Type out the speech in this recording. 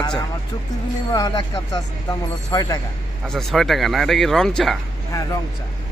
আচ্ছা। আমার চুক্তির বিনিময় হলো এক কাপ চার দাম হলো 6 টাকা। আচ্ছা, 6 টাকা না? এটা কি রং চা? হ্যাঁ, রং চা।